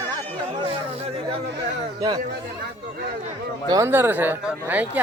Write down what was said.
ક્યાં? તો અંદર છે, અહીં ક્યાં?